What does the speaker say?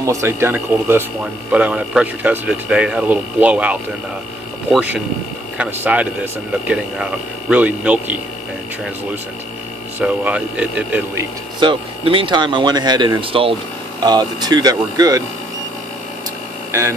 Almost identical to this one, but when I pressure tested it today, it had a little blowout, and a portion kind of side of this ended up getting really milky and translucent. So it leaked. So in the meantime, I went ahead and installed the two that were good, and